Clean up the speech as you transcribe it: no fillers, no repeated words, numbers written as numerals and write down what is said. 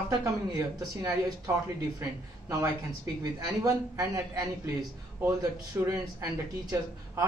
After coming here, the scenario is totally different. Now I can speak with anyone and at any place. All the students and the teachers are